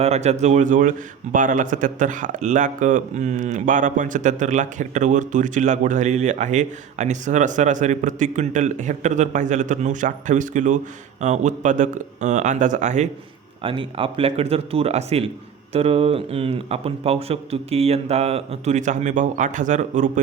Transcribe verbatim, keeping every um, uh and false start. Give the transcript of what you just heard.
राज्यात जवळजवळ बारा लाख सत्याहत्तर हा लाख बारा पॉईंट सत्याहत्तर लाख हेक्टरवर तुरीची लागवड झालेली आहे आणि सरा सरासरी प्रति क्विंटल हेक्टर जर पाहिजे झालं तर नऊशे अठ्ठावीस किलो उत्पादक अंदाज आहे. आणि आपल्याकडे जर तूर असेल तर आपण पाहू शकतो की यंदा तुरीचा हमीभाव आठ हजार रुपये.